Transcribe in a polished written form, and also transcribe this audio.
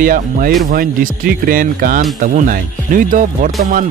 ᱨᱮᱭᱟᱜ ᱢᱚᱭᱩᱨᱵᱷᱚᱸᱡᱽ ᱰᱤᱥᱴᱨᱤᱠᱴ ᱨᱮᱱ ᱠᱟᱱ ᱛᱟᱵᱚᱱᱟᱭ। नुई दो वर्तमान।